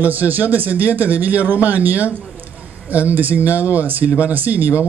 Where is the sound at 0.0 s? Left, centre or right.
Right.